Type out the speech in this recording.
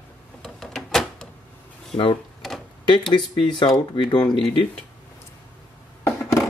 Now take this piece out, we don't need it.